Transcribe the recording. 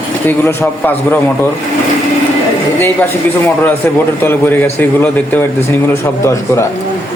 তো এগুলো সব 5 গোড়া মোটর। এই পাশে কিছু মোটর আছে বোর্ডের তলে পড়ে গেছে, এগুলো দেখতে পারতেছেন, এগুলো সব 10 গোড়া।